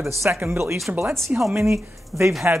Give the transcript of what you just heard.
The second Middle Eastern, but let's see how many they've had.